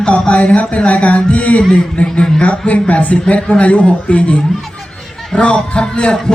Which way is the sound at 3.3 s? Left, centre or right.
Left.